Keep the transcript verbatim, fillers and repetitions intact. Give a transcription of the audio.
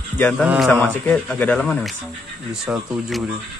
Jantan bisa Nah, masuknya agak dalaman ya, Mas? Bisa tujuh deh.